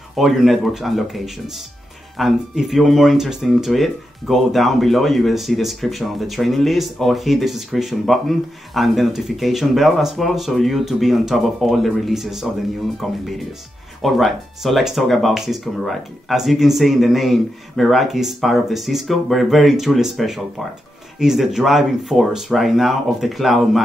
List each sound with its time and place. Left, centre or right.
0.1 s speech: centre